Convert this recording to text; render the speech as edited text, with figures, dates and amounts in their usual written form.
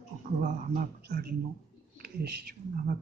僕は天下りの警視庁の。